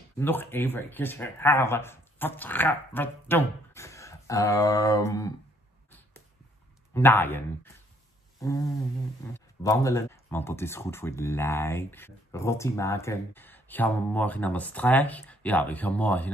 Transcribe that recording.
Nog even herhalen. Wat gaan we doen? Naaien. Wandelen, want dat is goed voor de lijn. Rotti maken. Gaan we morgen naar Maastricht? Ja, we gaan morgen.